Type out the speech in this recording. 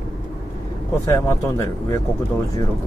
小佐山トンネル上国道16。